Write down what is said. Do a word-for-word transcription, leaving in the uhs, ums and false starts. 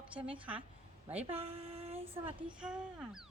ใช่ไหมคะ บ๊ายบาย สวัสดีค่ะ